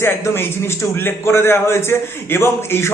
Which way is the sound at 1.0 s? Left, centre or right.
Left.